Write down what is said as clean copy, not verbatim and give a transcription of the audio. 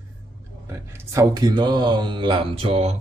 Đấy. Sau khi nó làm cho.